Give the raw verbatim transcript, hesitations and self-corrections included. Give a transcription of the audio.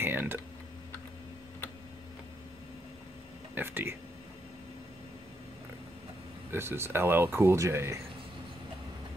And nifty. This is L L Cool J.